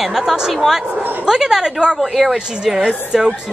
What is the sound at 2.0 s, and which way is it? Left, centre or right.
Speech, centre.